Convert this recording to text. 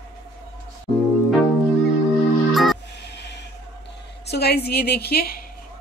So guys ये देखिए।